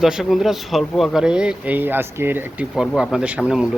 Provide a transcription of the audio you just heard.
দর্শক বন্ধুরা, স্বল্প আকারে এই আজকের একটি পর্ব আপনাদের সামনে মূল্য।